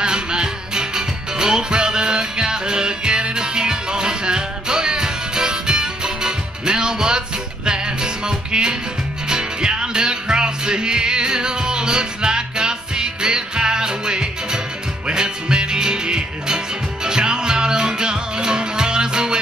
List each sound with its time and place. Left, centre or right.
0.0 s music: right